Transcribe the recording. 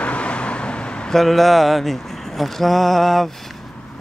خلاني أخاف.